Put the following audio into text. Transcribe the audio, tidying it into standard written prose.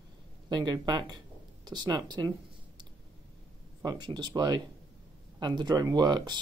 Then go back to Snaptain, function display, and the drone works.